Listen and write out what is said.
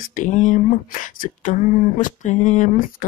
Extremo, extremo.